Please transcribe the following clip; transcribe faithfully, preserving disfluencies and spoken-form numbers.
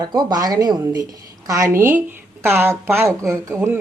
వరకు బాగానే ఉంది. కానీ కా.